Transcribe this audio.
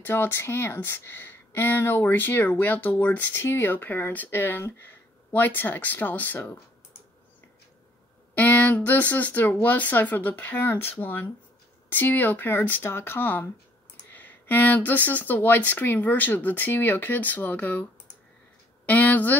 Dog's hands. And over here we have the words TVOParents in white text also. And this is their website for the parents one, tvoparents.com. And this is the widescreen version of the TVO Kids logo. And this